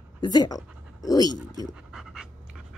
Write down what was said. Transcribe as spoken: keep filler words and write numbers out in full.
Zell, what you do?